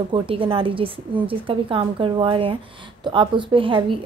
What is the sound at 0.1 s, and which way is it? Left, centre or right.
A woman's voice, right.